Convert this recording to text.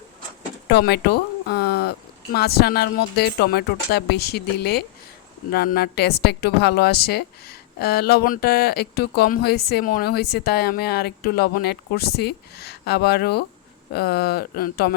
Tomato. মাছ রান্নার মধ্যে টমেটোটা বেশি দিলে রান্নার টেস্টটা একটু ভালো আসে। লবণটা একটু কম হয়েছে মনে হয়েছে, তাই আমি আর একটু লবণ অ্যাড করছি। আবারও টমেটো।